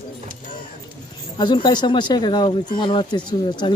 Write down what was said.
अजून काही समस्या आहे का गावामध्ये तुम्हाला वाटते चांगली?